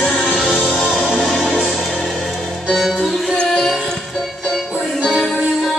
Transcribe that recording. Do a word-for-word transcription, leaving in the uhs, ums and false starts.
Come here, where you want, where you want.